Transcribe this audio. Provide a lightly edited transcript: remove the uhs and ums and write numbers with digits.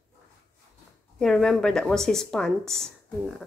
You remember that was his pants.